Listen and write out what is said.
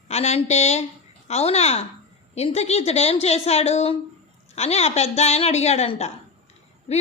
అని అంటే, అవునా, ఇంతకీ ఇతడేం చేశాడు అని ఆ పెద్ద ఆయన అడిగాడంట.